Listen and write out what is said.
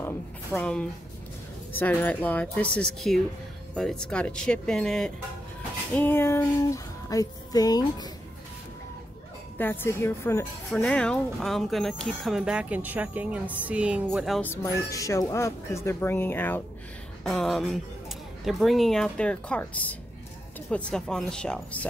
From Saturday Night Live. This is cute, but it's got a chip in it. And I think that's it here for now. I'm gonna keep coming back and checking and seeing what else might show up, because they're bringing out their carts to put stuff on the shelf. So.